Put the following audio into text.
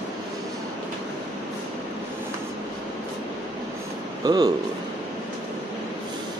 Oh.